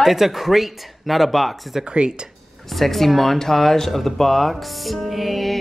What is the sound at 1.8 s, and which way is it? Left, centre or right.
Speech, right.